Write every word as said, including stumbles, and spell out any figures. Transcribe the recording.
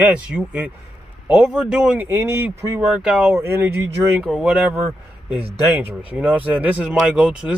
Yes, you it, overdoing any pre-workout or energy drink or whatever is dangerous. You know what I'm saying? This is my go-to. This